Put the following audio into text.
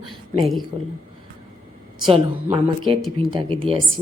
Maggi করলাম। চলো মামাকে টিফিনটাকে দিয়ে আসি।